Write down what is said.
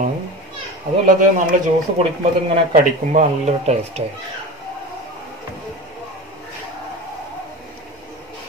അതുമല്ലാതെ നമ്മൾ ജ്യൂസ് കുടിക്കുമ്പോൾ ഇതിങ്ങനെ കടിക്കുമ്പോൾ നല്ലൊരു ടേസ്റ്റായി.